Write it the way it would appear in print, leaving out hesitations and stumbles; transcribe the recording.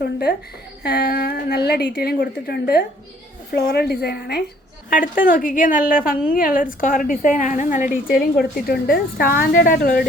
ഉണ്ട്. നല്ല ഡീറ്റെയിലും കൊടുത്തിട്ടുണ്ട്. ഫ്ലോറൽ ഡിസൈനാണേ. അടുത്ത നോക്കിക്കേ, നല്ല ഭംഗിയുള്ളൊരു സ്ക്വയർ ഡിസൈനാണ്. നല്ല ഡീറ്റെയിലിംഗ് കൊടുത്തിട്ടുണ്ട്. സ്റ്റാൻഡേർഡ് ആയിട്ടുള്ളൊരു.